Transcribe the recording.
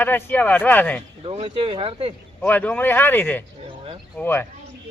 Russia વાઢવા છે. ડુંગળી કેવી હારતી? ઓય, ડુંગળી સારી છે. એવું એમ? ઓય.